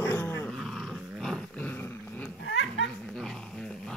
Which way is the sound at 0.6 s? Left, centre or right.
Centre.